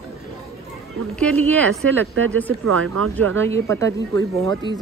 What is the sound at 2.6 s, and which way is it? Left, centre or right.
Speech, right.